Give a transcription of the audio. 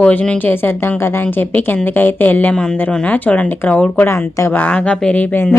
భోజనం చేసేద్దాం కదా అని చెప్పి కిందకైతే వెళ్ళాము అందరూన. చూడండి క్రౌడ్ కూడా అంత బాగా పెరిగిపోయింది.